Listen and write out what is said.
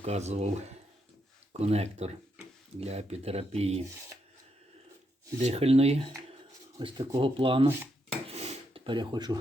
Показував конектор для апітерапії дихальної ось такого плану. Тепер я хочу